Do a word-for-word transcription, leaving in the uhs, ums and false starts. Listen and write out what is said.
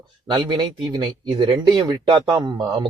நல்வினை தீவினை இது ரெண்டையும் விட்டா தான்.